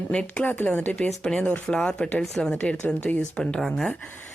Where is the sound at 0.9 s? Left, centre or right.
Centre.